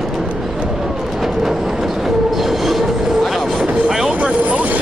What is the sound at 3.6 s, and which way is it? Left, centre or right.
Vehicle, right.